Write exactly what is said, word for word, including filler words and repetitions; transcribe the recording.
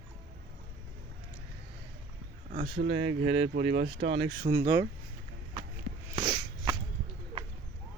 আসলে ঘেরের পরিবেশটা অনেক সুন্দর।